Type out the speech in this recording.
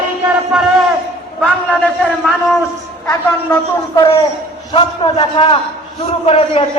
তারিখের পরে বাংলাদেশের মানুষ এখন নতুন করে স্বপ্ন দেখা শুরু করে দিয়েছে।